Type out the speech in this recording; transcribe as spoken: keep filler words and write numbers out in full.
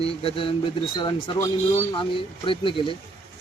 Gajanan Bedre sir आणि सर्वांनी मिळून आम्ही प्रयत्न केले.